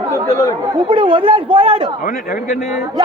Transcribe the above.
ఇప్పుడు వదిలేసి పోయాడు. అవునండి, ఎక్కడికండి?